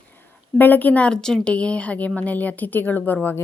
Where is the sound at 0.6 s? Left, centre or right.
Left.